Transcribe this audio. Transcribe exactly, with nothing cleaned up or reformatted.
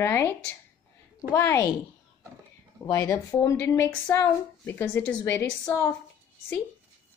Right? Why? Why the foam didn't make sound? Because it is very soft. See?